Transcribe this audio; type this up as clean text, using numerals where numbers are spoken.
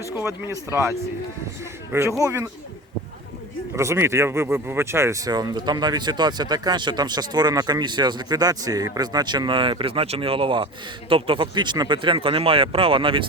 Військової адміністрації. Чого він Розумієте, я вибачаюся, там навіть ситуація така, що там ще створена комісія з ліквідації і призначений голова. Тобто, фактично, Петренко не має права навіть.